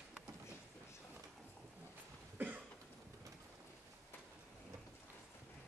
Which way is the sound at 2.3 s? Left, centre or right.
Right.